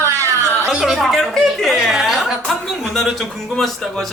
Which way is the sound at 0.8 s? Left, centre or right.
Centre.